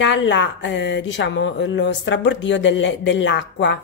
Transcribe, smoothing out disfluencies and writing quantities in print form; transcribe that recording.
Diciamo, lo strabordio dell'acqua.